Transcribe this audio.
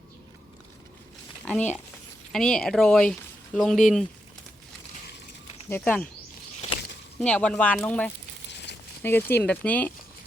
อันนี้โรยลงดิน เดี๋ยวกัน เนี่ยหวานๆลงไป นี่ก็จิ้มแบบนี้